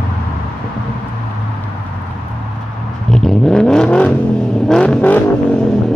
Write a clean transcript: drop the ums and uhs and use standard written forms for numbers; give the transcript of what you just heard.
(no speech)